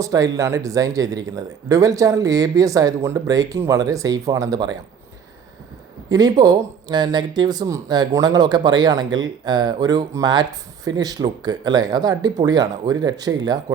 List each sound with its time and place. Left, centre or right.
0.0 s speech: centre
6.1 s speech: centre